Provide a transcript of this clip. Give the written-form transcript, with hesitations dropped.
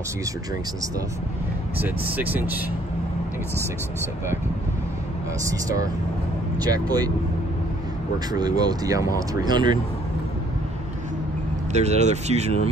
Also used for drinks and stuff. He said 6-inch, I think it's a 6-inch setback. SeaStar jack plate. Works really well with the Yamaha 300. There's that other Fusion.